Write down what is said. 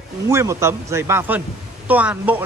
Nguyên một tấm dày 3 phân, toàn bộ.